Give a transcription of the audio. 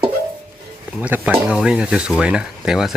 ผมว่าถ้าปัดเงานี่น่าจะสวยนะ แต่ว่า